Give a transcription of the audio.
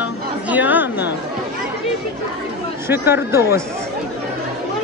Діана. Шикардос.